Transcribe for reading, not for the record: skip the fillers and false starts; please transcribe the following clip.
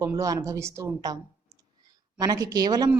రూపంలో అనుభవిస్తూ ఉంటాం. మనకి కేవలం.